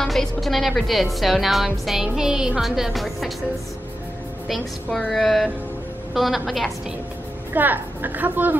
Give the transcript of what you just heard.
On Facebook, and I never did, so now I'm saying, hey, Honda of North Texas, thanks for filling up my gas tank. Got a couple of